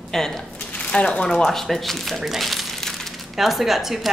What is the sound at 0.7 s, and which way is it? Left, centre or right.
Speech, left.